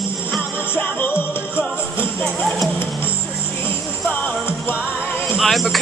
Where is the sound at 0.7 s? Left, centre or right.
Left.